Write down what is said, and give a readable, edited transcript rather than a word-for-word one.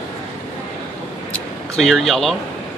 Clear yellow.